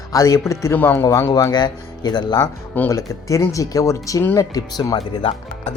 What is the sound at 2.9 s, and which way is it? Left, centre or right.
Speech, left.